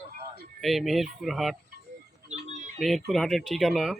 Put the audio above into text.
এই মেহেরপুর হাট, মেহেরপুর হাটের ঠিকানা।